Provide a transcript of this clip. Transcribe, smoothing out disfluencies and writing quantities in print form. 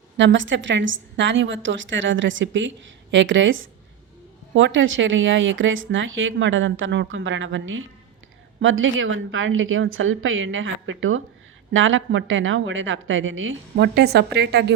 ನಮಸ್ತೆ ಫ್ರೆಂಡ್ಸ್, ನಾನಿವತ್ತು ತೋರಿಸ್ತಾ ಇರೋದು recipe egg rice. Hotel ಶೈಲಿಯ ಎಗ್ ರೈಸ್ನ ಹೇಗೆ ಮಾಡೋದಂತ ನೋಡ್ಕೊಂಬರೋಣ ಬನ್ನಿ. ಮೊದಲಿಗೆ ಒಂದು ಬಾಣಲಿಗೆ ಒಂದು ಸ್ವಲ್ಪ ಎಣ್ಣೆ ಹಾಕಿಬಿಟ್ಟು 4 ಮೊಟ್ಟೆನ ಒಡೆದು ಹಾಕ್ತಾಯಿದ್ದೀನಿ. ಮೊಟ್ಟೆ ಸಪ್ರೇಟಾಗಿ.